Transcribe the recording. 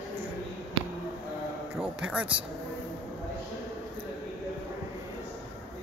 Good old parrots.